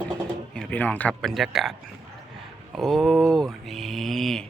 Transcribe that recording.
นี่พี่น้องครับบรรยากาศ โอ้ นี่